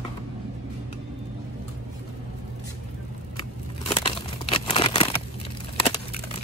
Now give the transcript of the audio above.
(no speech)